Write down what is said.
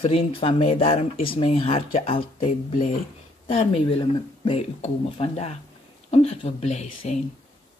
Vriend van mij, daarom is mijn hartje altijd blij. Daarmee willen we bij u komen vandaag, omdat we blij zijn.